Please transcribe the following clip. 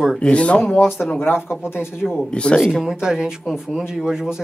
Ele não mostra no gráfico a potência de roubo. Por isso que muita gente confunde e hoje você